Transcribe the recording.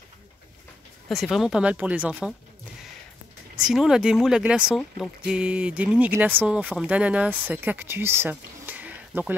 Ça, c'est vraiment pas mal pour les enfants. Sinon, on a des moules à glaçons, donc des mini glaçons en forme d'ananas, cactus. Donc